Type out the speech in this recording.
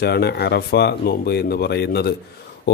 ആണ് അറഫ നോമ്പ് എന്ന് പറയുന്നത്.